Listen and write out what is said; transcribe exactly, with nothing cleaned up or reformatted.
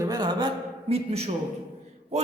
Beraber bitmiş oldu.